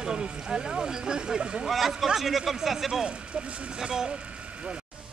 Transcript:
Voilà, scotchez-le comme ça, c'est bon. C'est bon.